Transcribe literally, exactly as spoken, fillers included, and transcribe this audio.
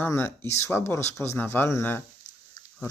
I słabo rozpoznawalne.